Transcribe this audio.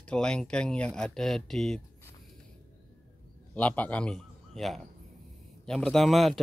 Kelengkeng yang ada di lapak kami ya. Yang pertama ada